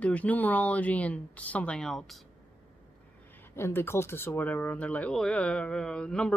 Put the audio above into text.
There was numerology and something else. And the cultists or whatever, and they're like, oh yeah,